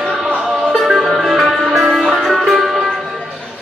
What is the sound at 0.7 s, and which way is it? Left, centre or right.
Music, centre.